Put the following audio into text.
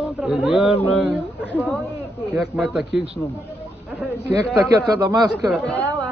Eliana. Quem é que mais está aqui? Quem é que está aqui atrás da máscara?